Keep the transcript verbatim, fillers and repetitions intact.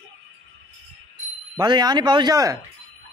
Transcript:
भाई यहाँ नहीं पहुँच जावे।